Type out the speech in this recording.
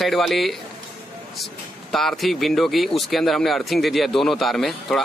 Side वाली तार थी विंडो की, उसके अंदर हमने अर्थिंग दे दिया दोनों तार में, थोड़ा।